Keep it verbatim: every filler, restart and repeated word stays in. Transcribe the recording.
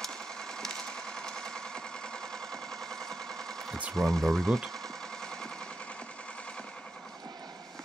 It's run very good.